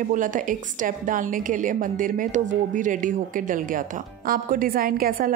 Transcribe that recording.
बोला था एक स्टेप डालने के लिए मंदिर में, तो वो भी रेडी होके डल गया था। आपको डिज़ाइन कैसा